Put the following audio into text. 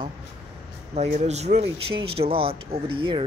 Like, it has really changed a lot over the years.